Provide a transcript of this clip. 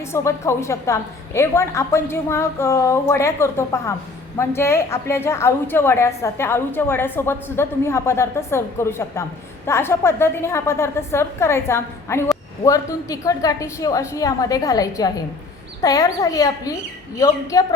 सोबत खाऊ शकता. एवन आपण जेव्हा वड्या करतो पहा, म्हणजे आपल्या ज्या आळूच्या वड्या असतात त्या आळूच्या वड्यासोबत सुद्धा तुम्ही हा पदार्थ सर्व करू शकता. तर अशा पद्धतीने हा पदार्थ सर्व करायचा आणि वरतून तिखट गाठी शेव अशी यामध्ये घालायची आहे. तयार झाली आपली योग्य.